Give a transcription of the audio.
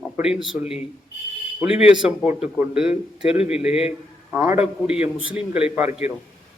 அப்படின்னு சொல்லி புலிவேஷம் போட்டுக்கொண்டு தெருவிலே ஆடக்கூடிய முஸ்லிம்களை பார்க்கிறோம்.